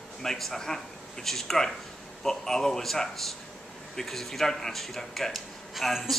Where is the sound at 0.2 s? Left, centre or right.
Centre.